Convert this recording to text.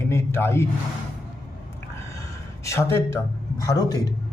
Magnetite. সাতেরটা, ভারতের